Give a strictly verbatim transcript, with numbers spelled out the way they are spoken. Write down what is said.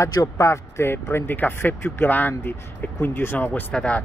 Maggior parte prende i caffè più grandi e quindi usano questa tazza.